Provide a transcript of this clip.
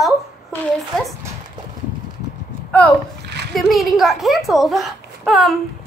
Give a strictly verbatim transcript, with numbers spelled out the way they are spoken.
Hello? Who is this? Oh, the meeting got canceled. Um.